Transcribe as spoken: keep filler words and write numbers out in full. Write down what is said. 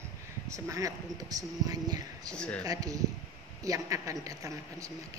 Semangat untuk semuanya. Semoga di yang akan datang akan semakin.